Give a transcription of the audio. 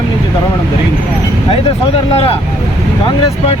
నుంచి తరమడం జరిగింది. అయితే సోదరులారా, కాంగ్రెస్ పార్టీ.